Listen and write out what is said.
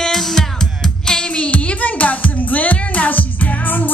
Now. Amy even got some glitter, now she's down.